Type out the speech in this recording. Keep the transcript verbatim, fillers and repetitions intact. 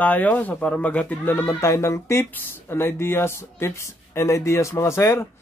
Tayo. So para maghatid na naman tayo ng tips and ideas, tips and ideas mga sir.